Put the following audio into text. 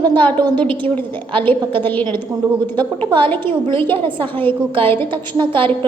ಬಂದ ಆಟೋವೊಂದು ಡಿಕ್ಕಿ ಹೊಡೆದಿದೆ. ಅಲ್ಲೇ ಪಕ್ಕದಲ್ಲಿ ನಡೆದುಕೊಂಡು ಹೋಗುತ್ತಿದ್ದ ಪುಟ್ಟ ಬಾಲಕಿಯೊಬ್ಬಳು ಯಾರ ಸಹಾಯಕ್ಕೂ ಕಾಯದೆ ತಕ್ಷಣ.